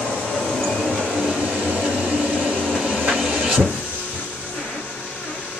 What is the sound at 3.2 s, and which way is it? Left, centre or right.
Vehicle, centre.